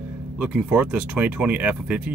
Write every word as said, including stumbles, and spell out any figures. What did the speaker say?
Looking forward to this twenty twenty F one fifty.